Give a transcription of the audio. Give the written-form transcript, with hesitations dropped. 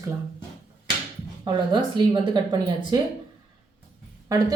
அவ்வளோதான், ஸ்லீவ் வந்து கட் பண்ணியாச்சு. அடுத்து.